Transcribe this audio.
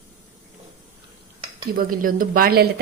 ಇವಾಗ ಇಲ್ಲಿ ಒಂದು ಬಾಣಲೆಯಲ್ಲಿ.